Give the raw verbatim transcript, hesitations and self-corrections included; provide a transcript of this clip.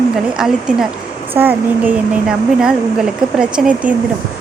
கண்களை அழுத்தினாள். சார், நீங்க என்னை நம்பினால் உங்களுக்கு பிரச்சனை தீர்ந்துடும்.